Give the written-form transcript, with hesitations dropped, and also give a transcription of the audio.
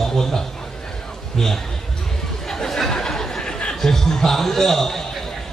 องคนป่ะ เมีย สมหวังก็